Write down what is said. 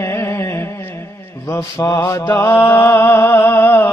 वफादार।